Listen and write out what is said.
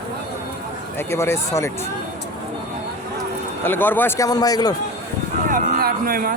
একেবারে সলিড। তাহলে গড় বয়স কেমন ভাই এগুলোর? আপনার 8-9 মাস।